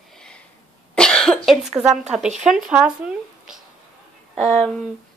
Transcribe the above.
Insgesamt habe ich 5 Hasen.